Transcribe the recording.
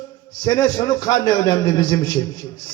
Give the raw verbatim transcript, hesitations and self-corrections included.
Sene sonu karne önemli bizim için.